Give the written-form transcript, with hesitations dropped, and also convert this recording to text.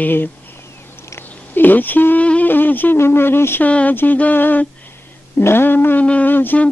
Eci ecini mere şacida namını.